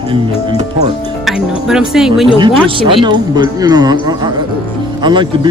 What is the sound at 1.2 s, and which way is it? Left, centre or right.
Speech, centre.